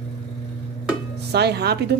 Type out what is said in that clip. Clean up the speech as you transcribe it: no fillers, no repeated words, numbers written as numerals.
Sai rápido.